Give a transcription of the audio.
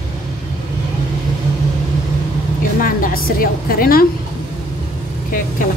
Ilmahan dhacsirya u karina, keeg kala.